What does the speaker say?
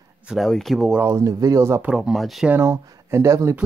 So that way you keep up with all the new videos I put up on my channel. And definitely